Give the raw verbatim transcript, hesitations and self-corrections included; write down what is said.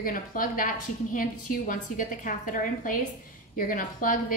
You're gonna plug that. She can hand it to you once you get the catheter in place. You're gonna plug this.